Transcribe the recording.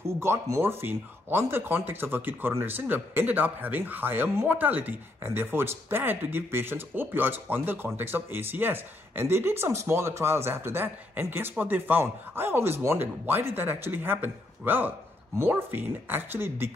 Who got morphine on the context of acute coronary syndrome ended up having higher mortality, and therefore it's bad to give patients opioids on the context of ACS. And they did some smaller trials after that, and guess what they found? I always wondered, why did that actually happen? Well, morphine actually